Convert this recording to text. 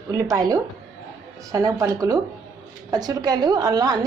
ఉల్లిపాయలు, శనగ పలుకులు, పచ్చిమిరపకాయలు, అల్లం అన్నీ.